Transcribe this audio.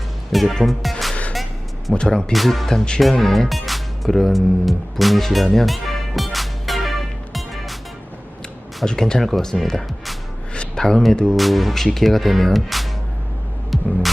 이 제품 뭐 저랑 비슷한 취향의 그런 분이시라면 아주 괜찮을 것 같습니다. 다음에도 혹시 기회가 되면